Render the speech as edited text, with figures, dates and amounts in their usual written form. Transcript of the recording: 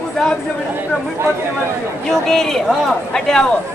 दाब से बड़ी ऊपर मुई पत्नी मारी। यूं कह रही है? हाँ। अटे आओ।